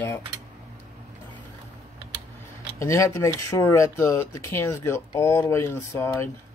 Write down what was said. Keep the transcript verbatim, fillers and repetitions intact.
Out. And you have to make sure that the, the cans go all the way inside.